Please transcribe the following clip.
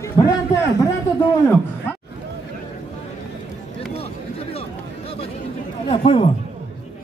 Bironta duo yo'q. Qo'yib.